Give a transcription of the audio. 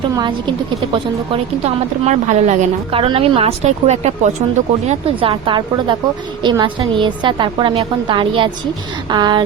মাছই কিন্তু খেতে পছন্দ করে, কিন্তু আমাদের আমার ভালো লাগে না, কারণ আমি মাছটাই খুব একটা পছন্দ করি না। তো তারপরে দেখো এই মাছটা নিয়ে এসেছে, আর তারপর আমি এখন দাঁড়িয়ে আছি। আর